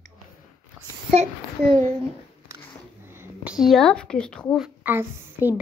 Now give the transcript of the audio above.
Cette pieuvre que je trouve assez